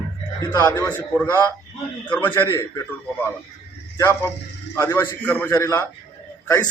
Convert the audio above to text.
तिथं आदिवासी पोरगा कर्मचारी आहे पेट्रोल पंपाला. त्या आदिवासी कर्मचारीला काही.